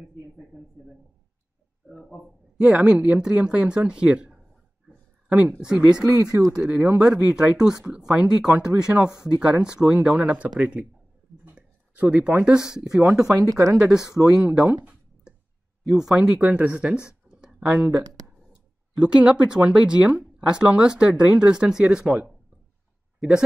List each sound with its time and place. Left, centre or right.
0.0 s a sound: centre
1.9 s speech: centre
4.8 s a sound: centre
5.6 s speech: centre
13.3 s speech: right
13.7 s speech: centre
15.8 s speech: centre
16.3 s speech: centre
17.1 s a sound: centre
18.5 s a man's voice: centre